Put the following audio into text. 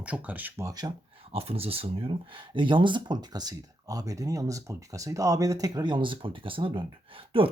Çok karışık bu akşam. Affınıza sığınıyorum. Yalnızlık politikasıydı. ABD'nin yalnızlık politikasıydı. ABD tekrar yalnızlık politikasına döndü. 4.